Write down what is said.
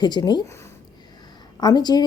ভেজে নিই। আমি যে